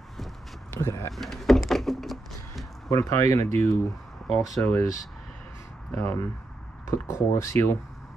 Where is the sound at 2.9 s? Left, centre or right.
Left.